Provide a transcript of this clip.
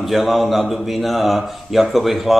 Dělal na Dubina a jakoby.